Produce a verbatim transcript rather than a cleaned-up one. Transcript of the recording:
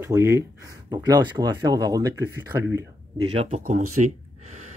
Nettoyer. Donc là, ce qu'on va faire, on va remettre le filtre à l'huile. Déjà pour commencer.